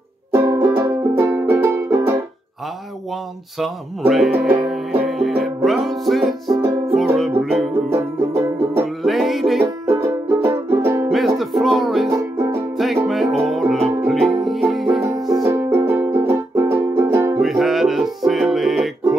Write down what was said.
I want some red roses for a blue lady. Mr. Florist, take my order, please. We had a silly